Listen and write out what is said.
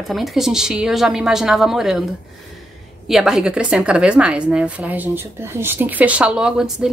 Apartamento que a gente ia, eu já me imaginava morando. E a barriga crescendo cada vez mais, né? Eu falei: ai, gente, a gente tem que fechar logo antes dele.